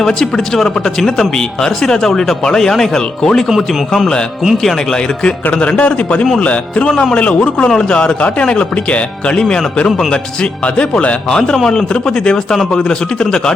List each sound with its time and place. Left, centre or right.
0.0 s speech: centre
4.6 s speech: centre
5.5 s speech: left
6.9 s speech: centre
9.4 s speech: centre
10.1 s speech: left
11.3 s speech: centre